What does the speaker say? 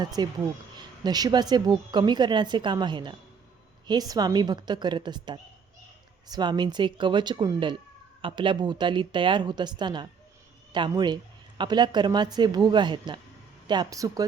भोग, नशिबाचे भोग कमी करण्याचे काम आहे ना, हे स्वामी भक्त करत असतात. स्वामींचे कवचकुंडल आपल्या भोवताली तयार होत असताना त्यामुळे आपल्या कर्माचे भोग आहेत ना, ते आपसुकच.